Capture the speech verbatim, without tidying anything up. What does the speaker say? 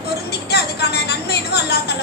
பொருந்திக்கிட்டு அதுக்கான நன்மை என்னவோ அல்லாஹ் தாலா.